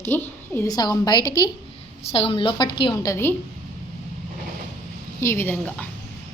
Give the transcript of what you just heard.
ఇది సగం బయటకి సగం లోపటికి ఉంటుంది ఈ విధంగా.